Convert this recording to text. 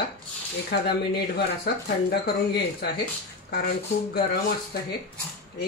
एखादा मिनिटभर असं थंड करून घ्यायचं आहे, कारण खूप गरम असतं हे.